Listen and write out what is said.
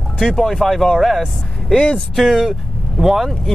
2.5 RS is to, one,